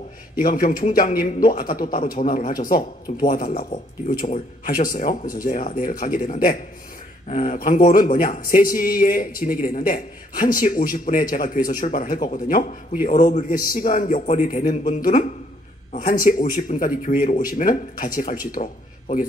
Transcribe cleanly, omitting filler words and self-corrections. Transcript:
이강평 총장님도 아까 또 따로 전화를 하셔서 좀 도와달라고 요청을 하셨어요. 그래서 제가 내일 가게 되는데, 광고는 뭐냐, 3시에 진행이 되는데 1시 50분에 제가 교회에서 출발을 할 거거든요. 혹시 여러분에게 시간 여건이 되는 분들은 1시 50분까지 교회로 오시면 같이 갈 수 있도록 거기서.